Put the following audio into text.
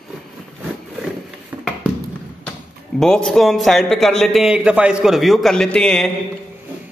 Box को हम side पे कर लेते हैं, एक दफ़ा इसको रिव्यू कर लेते हैं।